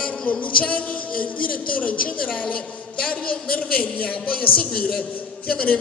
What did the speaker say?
Carlo Luciani e il direttore generale Dario Mervegna. Poi a seguire chiameremo